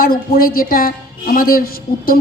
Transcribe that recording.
উপরে যেটা আমাদের উত্তম।